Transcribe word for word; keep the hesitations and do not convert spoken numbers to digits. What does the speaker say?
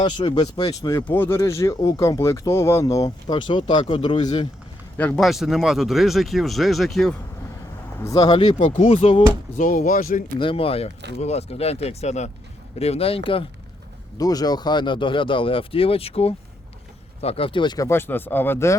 Вашої безпечної подорожі укомплектовано. Так що отак от, друзі. Як бачите, нема тут рижиків, жижиків. Взагалі по кузову зауважень немає. Будь ласка, гляньте, як вся вона рівненька. Дуже охайно доглядали автівочку. Так, автівочка, бачите, у нас А В Д.